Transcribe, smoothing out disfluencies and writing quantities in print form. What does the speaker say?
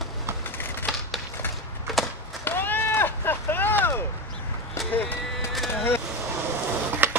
Whoa! Yeah.